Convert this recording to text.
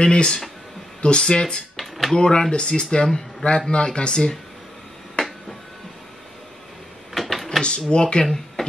Minutes to set, go around the system. Right now you can see it's working.